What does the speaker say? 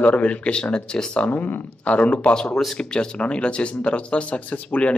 ద్వారా వెరిఫికేషన్ అనేది చేస్తాను. ఆ రెండు పాస్వర్డ్ కూడా స్కిప్ చేస్తున్నాను. ఇలా చేసిన తర్వాత సక్సెస్ఫుల్లీ అని.